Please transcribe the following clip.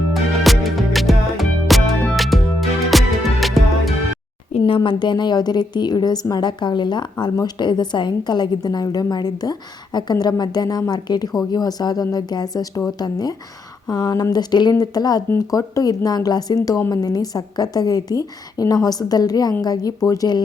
ಇನ್ನು ಮಧ್ಯಾಹ್ನ ಯಾವುದೇ ರೀತಿ ವಿಡಿಯೋಸ್ ಮಾಡೋಕ್ಕಾಗಲಿಲ್ಲ. ಆಲ್ಮೋಸ್ಟ್ ಇದು ಸಾಯಂಕಾಲ ಆಗಿದ್ದು ನಾ ವಿಡಿಯೋ ಮಾಡಿದ್ದು. ಯಾಕಂದ್ರೆ ಮಧ್ಯಾಹ್ನ ಮಾರ್ಕೆಟಿಗೆ ಹೋಗಿ ಹೊಸದೊಂದು ಗ್ಯಾಸ್ ಸ್ಟೋವ್ ತಂದೆ. ನಮ್ಮದು ಸ್ಟೀಲಿಂದ ಇತ್ತಲ್ಲ, ಅದನ್ನ ಕೊಟ್ಟು ಇದನ್ನ ಗ್ಲಾಸಿಂದ ತೊಗೊಂಬಂದೀನಿ. ಸಖತ್ತಾಗೈತಿ. ಇನ್ನು ಹೊಸದಲ್ರಿ, ಹಂಗಾಗಿ ಪೂಜೆ ಎಲ್ಲ.